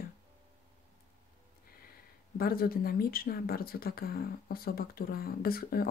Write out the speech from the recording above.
Bardzo dynamiczna, bardzo taka osoba, która